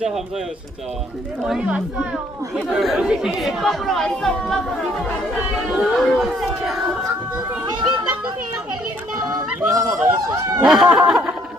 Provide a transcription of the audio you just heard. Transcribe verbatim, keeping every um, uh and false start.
진짜 감사해요, 진짜. 멀리 왔어요. 오빠 보러 왔어, 오빠 보러. 감사해요. 백일 딱 주세요, 백일 딱. 이미 하나 먹었어, 진짜.